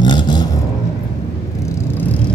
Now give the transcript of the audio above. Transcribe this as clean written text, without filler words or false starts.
(no speech)